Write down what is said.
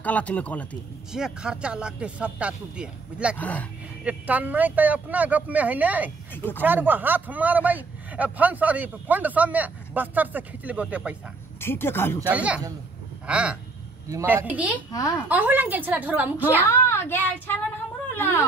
गलत में कऽ लेतै। जे खर्चा लगतै सबटा तू दे, बुझला कि? ये टन्नाइ तऽ अपना गप में है ने, दू चारि गो हाथ मारबै फंड सब में बस्तर से खींच लेबै ओते पैसा। ठीक है कहलू। चलिए। हाँ दीदी। हां अहूँ लग गेल छला ढोरवा मुखिया? हां गेल छलन हमरो लग।